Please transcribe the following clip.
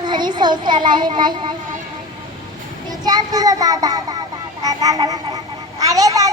घरी शौचालय नाही. विचार तुझा दादाला विचार. अरे.